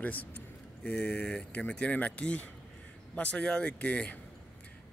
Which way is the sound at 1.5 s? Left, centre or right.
Left.